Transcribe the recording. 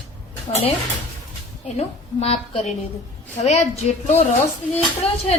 અને એનું માપ કરી લીધું. હવે આ જેટલો રસ નીકળ્યો છે.